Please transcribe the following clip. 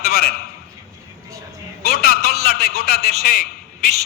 পারেন? গোটা তল্লাটে, গোটা দেশে।